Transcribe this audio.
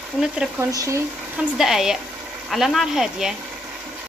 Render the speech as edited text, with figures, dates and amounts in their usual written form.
ونتركهم شي 5 دقايق على نار هادية.